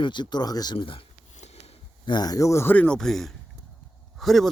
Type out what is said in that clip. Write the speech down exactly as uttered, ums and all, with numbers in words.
찍도록 하겠습니다. 예, 요거 허리 높이, 허리보다.